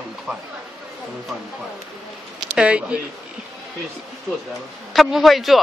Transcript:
一块，这边放一块。可以坐起来吗？他不会坐。